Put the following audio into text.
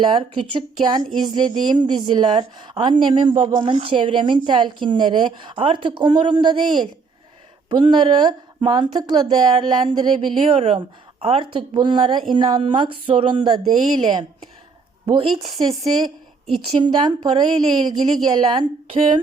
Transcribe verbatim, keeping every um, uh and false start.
Küçükken izlediğim diziler, annemin, babamın, çevremin telkinleri artık umurumda değil. Bunları mantıkla değerlendirebiliyorum. Artık bunlara inanmak zorunda değilim. Bu iç sesi içimden para ile ilgili gelen tüm